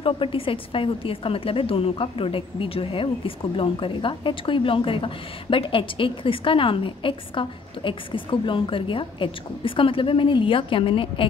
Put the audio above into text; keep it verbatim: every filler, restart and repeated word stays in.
Property satisfy होती है, इसका मतलब है दोनों का प्रोडक्ट भी जो है वो किसको बिलोंग करेगा, एच को ही बिलोंग करेगा। बट एच एक किसका नाम है, एक्स का, तो एक्स किसको बिलोंग कर गया, एच को। इसका मतलब है मैंने लिया क्या, मैंने।